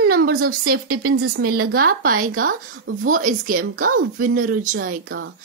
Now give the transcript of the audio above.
Numbers of safety pins इसमें लगा पाएगा वो इस गेम का विनर हो जाएगा।